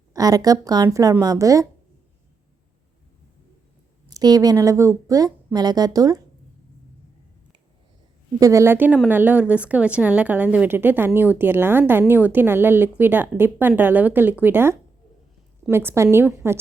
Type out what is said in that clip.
அரை cup cornflour மாவு, தேவையான அளவு உப்பு, மிளகாத்தூள். இப்போ இது எல்லாத்தையும் நம்ம நல்லா ஒரு விஸ்கை வச்சு நல்லா கலந்து விட்டுட்டு தண்ணி ஊற்றிடலாம். தண்ணி ஊற்றி நல்லா லிக்விடாக டிப் பண்ணுற அளவுக்கு லிக்விடாக மிக்ஸ் பண்ணி.